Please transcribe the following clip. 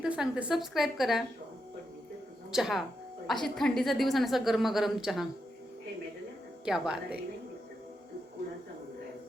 तर सांगते, सबस्क्राईब करा. चहा अशी थंडीचा दिवस आणि असा गरमागरम चहा, क्या बात आहे.